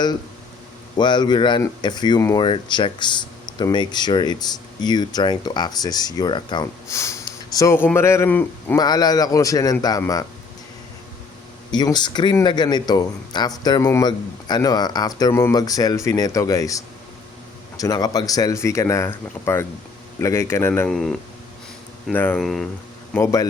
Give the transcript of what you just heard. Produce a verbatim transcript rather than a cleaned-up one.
While we run a few more checks to make sure it's you trying to access your account. So, kung marerem, maalala ko siya ng tama, yung screen na ganito, after mo mag, ano ah, after mo mag-selfie nito, guys. So, nakapag-selfie ka na, nakapag-lagay ka na ng, ng mobile.